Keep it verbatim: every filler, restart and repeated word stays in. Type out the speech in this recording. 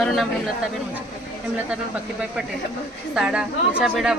મારું નામ હેમલતાબેન હેમલતાબેન ફકીરભાઈ પટેલ, શાળા ઊંચાબેડા.